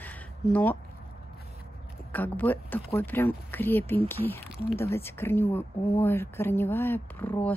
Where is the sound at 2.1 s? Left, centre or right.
Centre.